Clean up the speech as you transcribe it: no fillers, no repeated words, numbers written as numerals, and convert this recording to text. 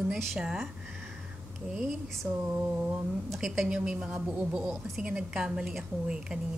Na siya. Okay, so nakita nyo may mga buo-buo kasi nga nagkamali ako eh kanina.